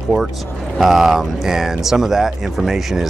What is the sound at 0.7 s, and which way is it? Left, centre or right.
Speech, centre.